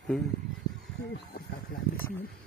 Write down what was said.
Ku tak habis.